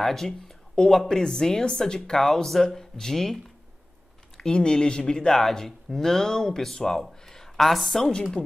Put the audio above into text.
Ou a presença de causa de inelegibilidade. Não, pessoal. A ação de